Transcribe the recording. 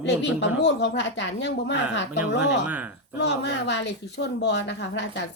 เลขวิ่งประมูลของพระอาจารย์ยังบ่มาค่ะ ต้องรอ รอมาว่าเลขสิชนบอนะคะ พระอาจารย์